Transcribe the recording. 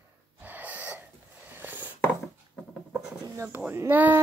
זה בונה.